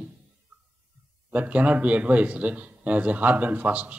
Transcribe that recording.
That cannot be advised as a hard and fast.